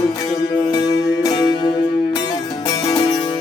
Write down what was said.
Kömek.